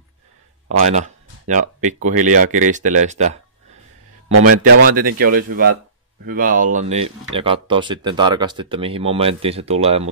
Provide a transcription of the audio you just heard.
Aina ja pikkuhiljaa kiristelee sitä momenttia, vaan tietenkin olisi hyvä olla niin, ja katsoa sitten tarkasti, että mihin momenttiin se tulee.